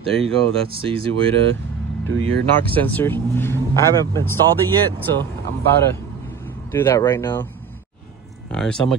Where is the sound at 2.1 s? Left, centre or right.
Right.